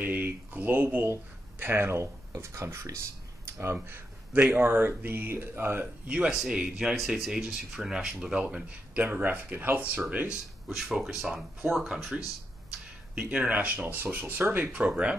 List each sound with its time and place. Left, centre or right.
0.0 s speech: right
3.4 s a sound: right
3.8 s a sound: right
4.4 s speech: right
6.0 s speech: centre
7.0 s speech: centre; by 10.0 s right
10.7 s speech: centre
13.1 s speech: centre
14.7 s speech: centre